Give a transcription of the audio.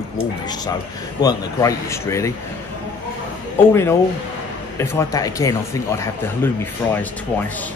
Lukewarmish, so weren't the greatest really. All in all, if I had that again, I think I'd have the halloumi fries twice.